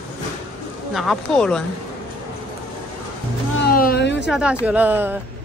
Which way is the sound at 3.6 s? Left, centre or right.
Left.